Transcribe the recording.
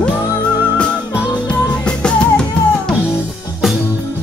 Come on, baby.